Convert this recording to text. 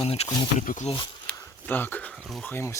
Сонечко не припекло. Так, рухаємось.